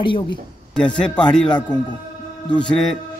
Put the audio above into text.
होगी। जैसे पहाड़ी इलाकों को दूसरे।